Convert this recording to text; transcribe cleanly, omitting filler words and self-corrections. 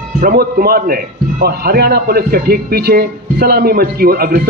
प्रमोद कुमार ने और हरियाणा पुलिस के ठीक पीछे सलामी मंच की ओर अग्रसर।